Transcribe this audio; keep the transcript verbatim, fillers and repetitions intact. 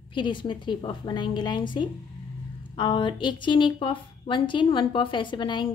फिर इसमें three puff बनाएंगे लाइन से और एक चेन एक puff, one chain one puff ऐसे बनाएंगे।